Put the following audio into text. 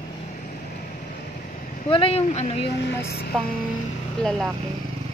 Wala yung ano, yung mas pang lalaki.